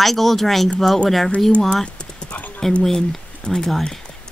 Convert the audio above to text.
High gold rank, vote whatever you want and win. Oh my god.